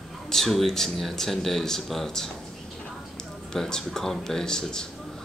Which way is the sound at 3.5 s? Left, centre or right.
Centre.